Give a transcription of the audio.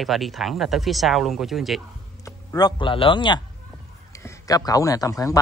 Và đi thẳng ra tới phía sau luôn cô chú anh chị. Rất là lớn nha. Cái ấp khẩu này tầm khoảng.